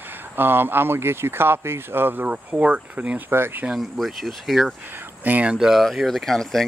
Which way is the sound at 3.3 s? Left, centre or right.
Right.